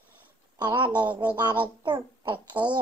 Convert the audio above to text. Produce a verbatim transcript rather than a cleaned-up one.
Però devi guidare tu perché io.